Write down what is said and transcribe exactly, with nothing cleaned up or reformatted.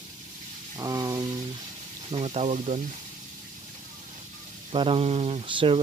Um, ano nga tawag doon? Parang serve.